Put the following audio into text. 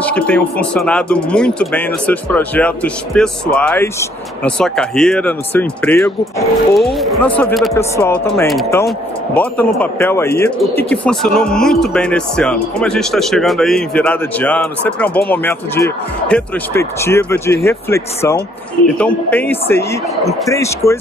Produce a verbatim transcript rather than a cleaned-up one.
Que tenham funcionado muito bem nos seus projetos pessoais, na sua carreira, no seu emprego ou na sua vida pessoal também. Então, bota no papel aí o que que funcionou muito bem nesse ano. Como a gente está chegando aí em virada de ano, sempre é um bom momento de retrospectiva, de reflexão. Então, pense aí em três coisas.